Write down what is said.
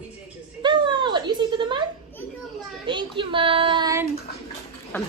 Bella, what do you say to the man? Thank you, man. I'm